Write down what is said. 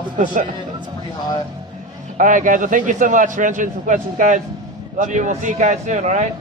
It's pretty hot. All right, guys. Well, thank you so much for answering some questions, guys. Love you. We'll see you guys soon, all right?